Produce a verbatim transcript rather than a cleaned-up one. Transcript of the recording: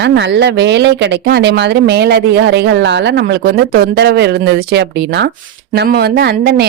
நல்ல வேலை கிடைக்கும். அதே மாதிரி மேலதிகாரிகளால நம்மளுக்கு வந்து தொந்தரவு இருந்துச்சு அப்படின்னா நம்ம வந்து அந்த.